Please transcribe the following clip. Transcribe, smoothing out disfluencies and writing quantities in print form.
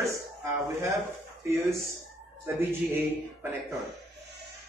First, we have to use the VGA connector.